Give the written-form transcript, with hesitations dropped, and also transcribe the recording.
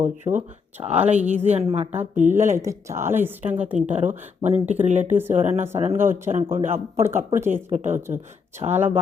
చాలా ఈజీ అన్నమాట. పిల్లలు అయితే చాలా ఇష్టంగా తింటారు. మన ఇంటికి రిలేటివ్స్ ఎవరైనా సడన్గా వచ్చారనుకోండి, అప్పటికప్పుడు చేసి పెట్టవచ్చు. చాలా బాగా.